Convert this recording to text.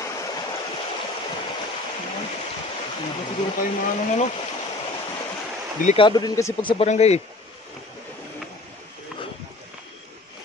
Siguro tayo mga ano, no? Delikado din kasi pag sa barangay eh.